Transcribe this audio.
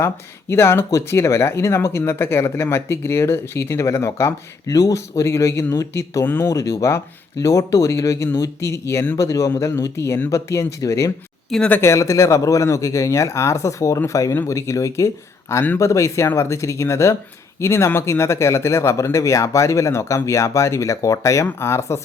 ഇതാണ് കൊച്ചിയിലെ വില. ഇനി നമുക്ക് ഇന്നത്തെ കേരളത്തിലെ മറ്റ് ഗ്രേഡ് ഷീറ്റിന്റെ വില നോക്കാം. ലൂസ് ഒരു കിലോയ്ക്ക് 190 രൂപ, ലോട്ട് ഒരു കിലോയ്ക്ക് 180 രൂപ മുതൽ 185 രൂപ വരെ. ഇന്നത്തെ കേരളത്തിലെ റബ്ബർ വില നോക്കിക്കഴിഞ്ഞാൽ RSS 4-നും 5-നും ഒരു കിലോയ്ക്ക് 50 പൈസയാണ് വർദ്ധിച്ചിരിക്കുന്നത്. ഇനി നമുക്ക് ഇന്നത്തെ കേരളത്തിലെ റബ്ബറിന്റെ വ്യാപാരി വില നോക്കാം. വ്യാപാരി വില കോട്ടയം RSS.